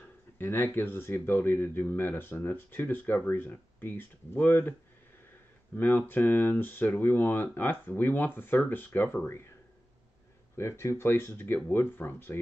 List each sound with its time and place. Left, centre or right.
0.4 s speech: left
5.8 s speech: left
10.5 s speech: left